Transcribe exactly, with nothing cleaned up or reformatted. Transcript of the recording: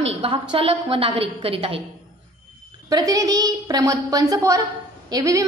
वाहक चालक व नागरिक करीत आहेत. प्रतिनिधी प्रमोद पंचपोर, एबीपी.